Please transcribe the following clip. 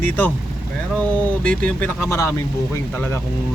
Dito. Pero dito yung pinakamaraming booking talaga kung.